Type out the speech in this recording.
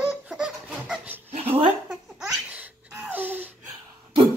What?